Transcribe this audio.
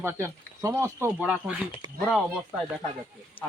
পাচ্ছেন সমস্ত বরাক নদী ভরা অবস্থায় দেখা যাচ্ছে।